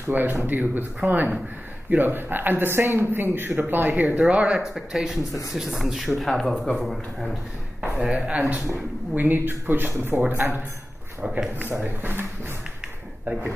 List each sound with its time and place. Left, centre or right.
0.1 s a man's voice: right; by 4.6 s centre
4.7 s speech: centre
8.1 s a man's voice: centre; by 10.2 s right
11.2 s speech: centre
11.8 s a man's voice: right